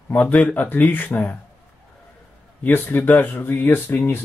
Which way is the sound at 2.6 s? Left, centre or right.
Left.